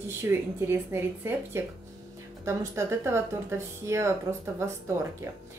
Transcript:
Еще интересный рецептик, потому что от этого торта все просто в восторге.